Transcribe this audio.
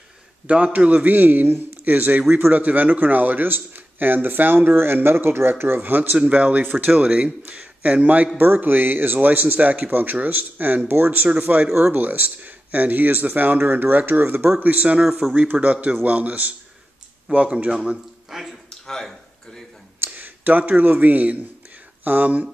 Dr. Levine is a reproductive endocrinologist and the founder and medical director of Hudson Valley Fertility. And Mike Berkley is a licensed acupuncturist and board-certified herbalist, and he is the founder and director of the Berkley Center for Reproductive Wellness. Welcome, gentlemen. Thank you. Hi, good evening. Dr. Levine,